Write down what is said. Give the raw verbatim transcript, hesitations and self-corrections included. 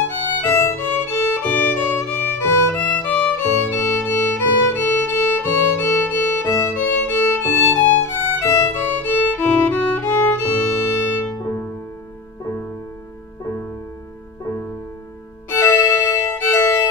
(no speech)